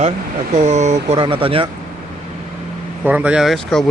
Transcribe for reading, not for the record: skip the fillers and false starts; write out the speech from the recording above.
Aku korang nak tanya. Korang tanya guys, kau.